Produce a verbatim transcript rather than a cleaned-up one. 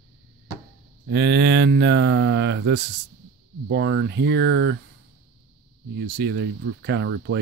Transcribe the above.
And uh, this barn here, you see they kind of replaced.